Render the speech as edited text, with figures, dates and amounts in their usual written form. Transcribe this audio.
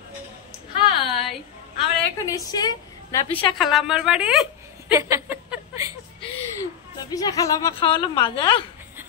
High, আমরা এখন এসে নাফিসা খালাম্মার বাড়ি। নাফিসা খালাম্মা খাওয়ালো মাজা।